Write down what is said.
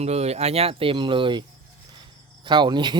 เลย อาญะเต็มเลย ข้าวนี่